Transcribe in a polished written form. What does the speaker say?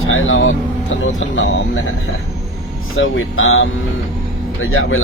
ใช้เราทะนุถนอมนะฮะ service ตาม ระยะเวลา